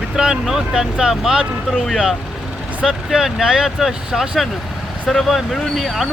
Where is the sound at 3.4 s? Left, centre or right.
Centre.